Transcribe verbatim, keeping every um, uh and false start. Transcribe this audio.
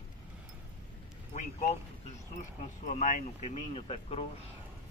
O encontro de Jesus com sua mãe no caminho da cruz.